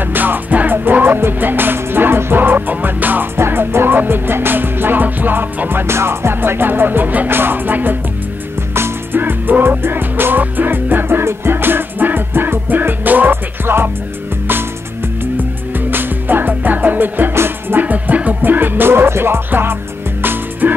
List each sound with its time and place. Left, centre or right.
0.0 s music: right
15.9 s music: right